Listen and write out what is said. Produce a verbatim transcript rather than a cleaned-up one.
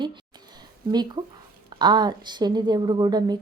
మీకు ఆ శనిదేవుడు కూడా మీకు.